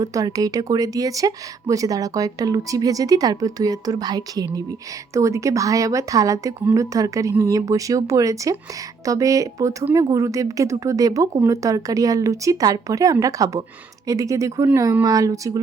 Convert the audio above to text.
তরকারিটা করে দিয়েছে, বলছে দাঁড়া কয়েকটা লুচি ভেজে দিই, তারপর তুই আর তোর ভাই খেয়ে নিবি। তো ওদিকে ভাই আবার থালাতে কুমড়োর তরকারি নিয়ে বসেও পড়েছে। তবে প্রথমে গুরুদেবকে দুটো দেবো কুমড়োর তরকারি আর লুচি, তারপরে আমরা খাবো। এদিকে দেখুন মা লুচিগুলো।